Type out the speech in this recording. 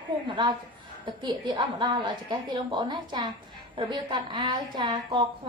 ហួសមកដល់តាគៀកទៀតអស់មកដល់ចកេះទៀតបងប្អូនណាចា។ របៀបកាត់អាវចាកខ្